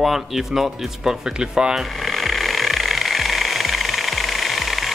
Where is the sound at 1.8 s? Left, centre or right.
Centre.